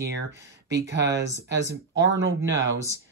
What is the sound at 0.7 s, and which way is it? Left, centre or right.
Speech, right.